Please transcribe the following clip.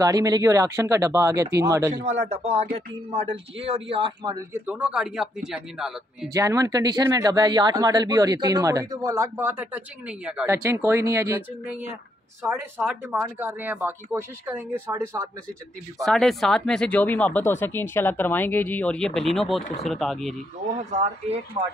गाड़ी मिलेगी और ऑक्शन का डब्बा आ गया, 3 मॉडल वाला डब्बा आ गया, 3 मॉडल ये और ये 8 मॉडल, ये दोनों गाड़ियां अपनी जेन्युइन हालत में है, जेन्युइन कंडीशन में डब्बा है ये, 8 मॉडल भी और ये 3 मॉडल। तो वो अलग बात है, टचिंग नहीं है गाड़ी, टचिंग कोई नहीं है जी, टचिंग नहीं है। 7.5 डिमांड कर रहे हैं, बाकी कोशिश करेंगे 7.5 में से जितनी भी 7.5 में से जो भी मोहब्बत हो सकी इंशाल्लाह करवाएंगे जी। और ये बलेनो बहुत खूबसूरत आ गई है जी, 2001 मॉडल।